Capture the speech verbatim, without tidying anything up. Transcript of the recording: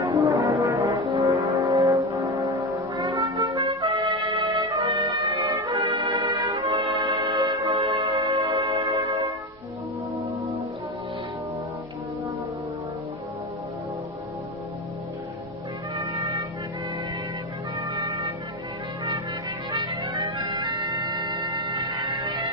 (no speech)